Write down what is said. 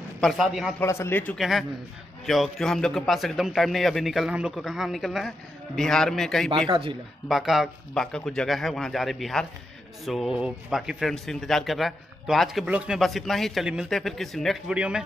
प्रसाद यहाँ थोड़ा सा ले चुके हैं, क्यों हम लोग के पास एकदम टाइम नहीं है। अभी निकलना हम लोग को कहाँ निकलना है, बिहार में कहीं बांका जिला, बांका कुछ जगह है, वहाँ जा रहे बिहार। सो बाकी फ्रेंड्स इंतजार कर रहा है। तो आज के ब्लॉग्स में बस इतना ही। चलिए मिलते हैं फिर किसी नेक्स्ट वीडियो में।